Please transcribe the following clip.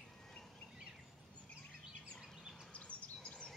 (no speech)